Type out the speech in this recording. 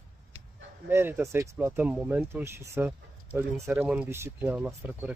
Merită să exploatăm momentul și să îl inserăm în disciplina noastră curriculară.